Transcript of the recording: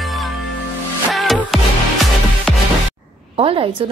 Alright, so